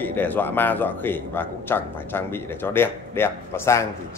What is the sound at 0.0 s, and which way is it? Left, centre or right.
A man's voice, centre.